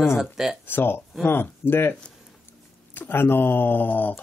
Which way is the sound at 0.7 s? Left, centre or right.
Left.